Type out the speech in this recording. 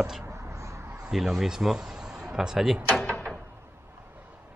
Y lo mismo pasa allí.